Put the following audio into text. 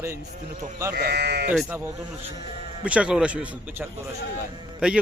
Üstünü toplar da esnaf olduğumuz için Bıçakla uğraşmıyorsun. Bıçakla uğraşıyoruz aynen. Peki.